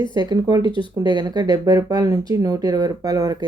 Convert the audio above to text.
Second quality చూసుకుంటే కనుక 70 రూపాయల నుంచి 120 రూపాయల వరకు.